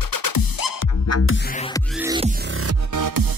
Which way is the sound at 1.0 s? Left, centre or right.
Left.